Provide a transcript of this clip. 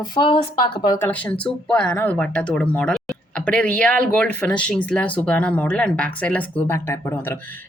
First பார்க்க போகிற collection சூப்பரான ஒரு வட்டத்தோட மாடல். அப்படியே ரியல் கோல்டு ஃபினிஷிங்ஸில் சூப்பரான model. And back சைடில் ஸ்க்ரூ பேக் டைப்போட வந்துடும்.